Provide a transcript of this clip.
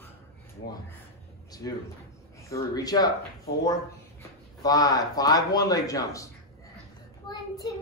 1, 2, 3. Reach up. 4, 5. 5 one leg jumps. 1, 2.